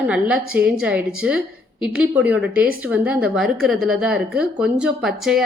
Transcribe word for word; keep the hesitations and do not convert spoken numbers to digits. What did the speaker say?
நல்லா சேஞ்ச் ஆயிடுச்சு. இட்லி பொடியோட டேஸ்ட் வந்து அந்த வறுக்கிறதுல தான் இருக்குது. கொஞ்சம் பச்சையாக.